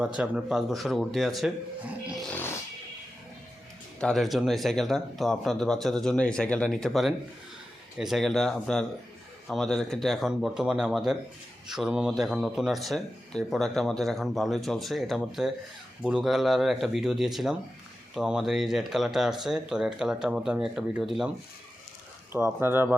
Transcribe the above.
বাচ্চা আপনার 5 বছরের ঊর্ধ্বে আছে, তাদের জন্য এই সাইকেলটা। তো আপনাদের বাচ্চাদের জন্য এই সাইকেলটা নিতে পারেন। এই সাইকেলটা আপনার আমাদের কিন্তু এখন বর্তমানে আমাদের শোরুমের মধ্যে এখন নতুন আসছে। তো এই প্রোডাক্টটা আমাদের এখন ভালোই চলছে। এটার মধ্যে ব্লু কালারের একটা ভিডিও দিয়েছিলাম, তো আমাদের এই রেড কালারটা আসছে। তো রেড কালারটার মধ্যে আমি একটা ভিডিও দিলাম। তো আপনারা।